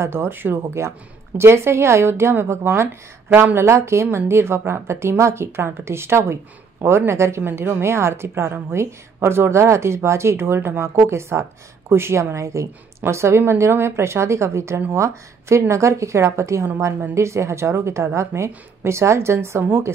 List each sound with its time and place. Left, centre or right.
0.0 s a woman's voice: right